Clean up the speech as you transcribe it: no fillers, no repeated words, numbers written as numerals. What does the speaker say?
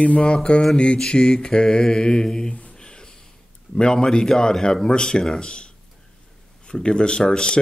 Makanichike. May Almighty God have mercy on us, forgive us our sins.